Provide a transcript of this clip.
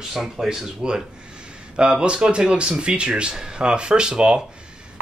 Some places would. But let's go and take a look at some features. First of all,